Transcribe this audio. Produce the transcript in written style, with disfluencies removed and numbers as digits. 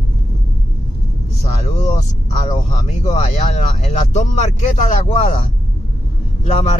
Saludos a los amigos allá en las dos marquetas de Aguada. La